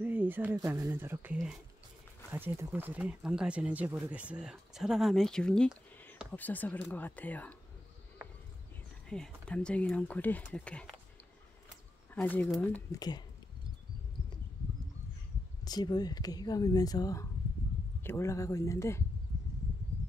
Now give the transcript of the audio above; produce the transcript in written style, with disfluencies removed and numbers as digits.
왜 이사를 가면은 저렇게 가재도구들이 망가지는지 모르겠어요. 사람의 기운이 없어서 그런 것 같아요. 예, 담쟁이 넝쿨이 이렇게 아직은 이렇게 집을 이렇게 휘감으면서 이렇게 올라가고 있는데.